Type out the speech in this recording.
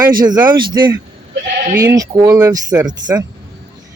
Майже завжди він коле в серце.